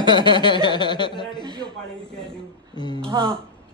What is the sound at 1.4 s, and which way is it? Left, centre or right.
Speech, centre.